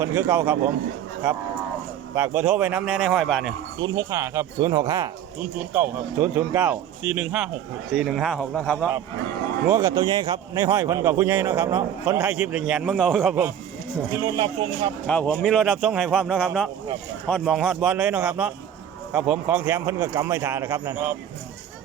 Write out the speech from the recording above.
พิ่นคือเก่าครับผมครับฝากเบอร์โทรไว้น้ำแน่ในห้อยบาทเนี่ย 065ครับ 065 009ครับ 009 4156 4156นะครับเนาะ ครับ งัวกับตัวใหญ่ครับในห้อยคนกับผู้ใหญ่เนาะครับเนาะคนไทยคลิปได้แหงนมึงเอาครับผม มีรถรับส่งครับ ครับผมมีรถรับส่งให้พร้อมเนาะครับเนาะ ครับ ฮอดหมองฮอดบอลเลยเนาะครับเนาะครับผมของแถมเพิ่นก็กำไว้ทานะครับนั่น ครับ